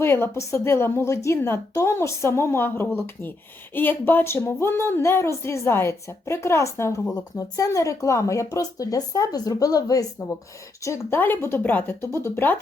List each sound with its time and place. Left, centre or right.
0.0 s a woman's voice: left
10.8 s speech: left
11.2 s a woman's voice: left